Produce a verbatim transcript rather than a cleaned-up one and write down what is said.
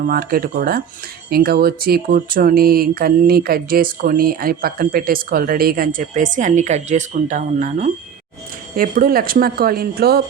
Market కూడా. ఇంకా వచ్చి కూర్చొని ఇంకా అన్నీ కట్ చేసుకొని అవి పక్కన పెట్టేసుకోవాలి రెడీగా అని చెప్పేసి అన్నీ కట్ చేసుకుంటా ఉన్నాను. ఎప్పుడు లక్ష్మక్క వాళ్ళ ఇంట్లో.